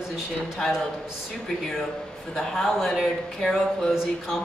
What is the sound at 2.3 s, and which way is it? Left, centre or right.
Speech, centre.